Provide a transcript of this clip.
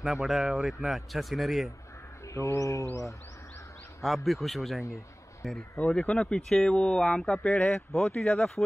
इतना बड़ा और इतना अच्छा सीनरी है तो आप भी खुश हो जाएंगे। और देखो ना पीछे वो आम का पेड़ है, बहुत ही ज़्यादा फूल।